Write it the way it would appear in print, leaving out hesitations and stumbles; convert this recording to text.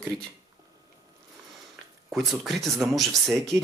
Открити. Които са открити, за да може всеки.